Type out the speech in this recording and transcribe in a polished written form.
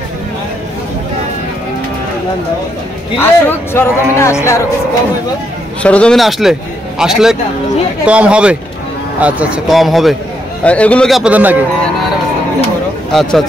আসুক, সরজমিনে আসলে আরো কিছু কম হইব। সরজমিনে আসলে কম হবে। আচ্ছা আচ্ছা, কম হবে। এগুলো কি আপনাদের নাকি? আচ্ছা।